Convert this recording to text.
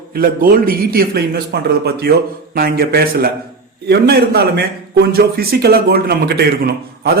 இல்ல gold ETFல invest பண்றதை பத்தியோ நான் இங்க பேசல. என்ன இருந்தாலுமே கொஞ்சம் பிசிக்கலா கோல்டு நம்ம கிட்ட இருக்கணும். அதை